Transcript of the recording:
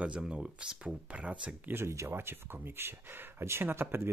Ze mną współpracę, jeżeli działacie w komiksie. A dzisiaj na tapet.